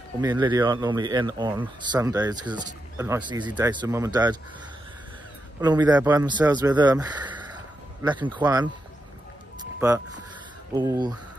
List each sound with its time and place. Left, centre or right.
0.2 s speech: centre
5.6 s speech: centre
9.8 s speech: centre